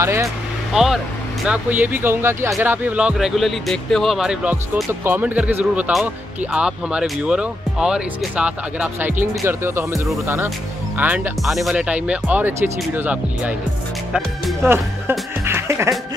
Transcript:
रहे हैं। और मैं आपको ये भी कहूँगा कि अगर आप ये व्लॉग रेगुलरली देखते हो हमारे व्लॉग्स को, तो कमेंट करके ज़रूर बताओ कि आप हमारे व्यूअर हो, और इसके साथ अगर आप साइकिलिंग भी करते हो तो हमें ज़रूर बताना। एंड आने वाले टाइम में और अच्छी अच्छी वीडियोस आपके लिए आएंगे। So, hi guys.